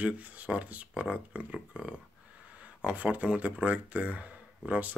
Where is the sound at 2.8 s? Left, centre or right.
Right.